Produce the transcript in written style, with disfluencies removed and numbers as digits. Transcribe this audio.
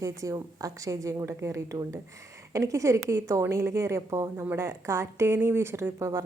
ചേച്ചിയും അക്ഷയജിയും കൂടെ കയറിയിട്ടുമുണ്ട്. എനിക്ക് ശരിക്കും ഈ തോണിയിൽ കയറിയപ്പോൾ നമ്മുടെ കാറ്റേനി വീശരുത് ഇപ്പോൾ.